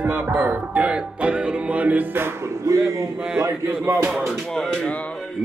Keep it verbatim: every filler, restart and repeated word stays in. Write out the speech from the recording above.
My birthday. Pocket full of money, sack full of weed. Like it's my birthday.